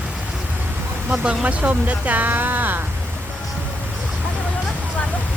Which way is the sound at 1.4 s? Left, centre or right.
Right.